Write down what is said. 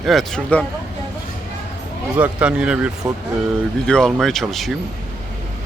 Evet, şuradan uzaktan yine bir video almaya çalışayım.